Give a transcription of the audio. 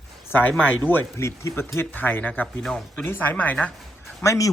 สายใหม่ด้วยผลิตที่ประเทศไทยนะครับพี่น้อง ตัวนี้สายใหม่นะ ไม่มี